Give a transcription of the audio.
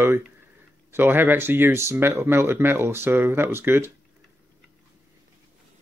So I have actually used some melted metal, so that was good.